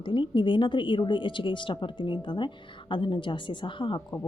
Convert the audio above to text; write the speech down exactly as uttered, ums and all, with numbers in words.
ನೀವೇನಾದರೂ ಈರುಳ್ಳಿ ಹೆಚ್ಚಿಗೆ ಇಷ್ಟಪಡ್ತೀನಿ ಅಂತಂದರೆ ಅದನ್ನು ಜಾಸ್ತಿ ಸಹ ಹಾಕ್ಕೋಬೋದು.